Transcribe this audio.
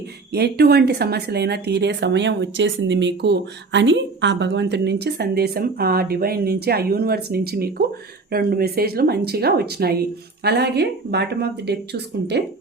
ఎటువంటి సమస్యలైనా తీరే సమయం వచ్చేసింది మీకు అని ఆ భగవంతుడి నుంచి సందేశం, ఆ డివైన్ నుంచి, ఆ యూనివర్స్ నుంచి మీకు రెండు మెసేజ్లు మంచిగా వచ్చినాయి. అలాగే bottom of the deck చూసుకుంటే.